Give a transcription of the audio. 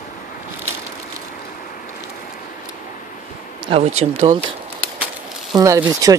Avucum doldu. Bunları biz